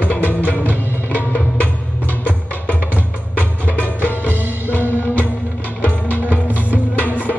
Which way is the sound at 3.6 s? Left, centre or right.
Left.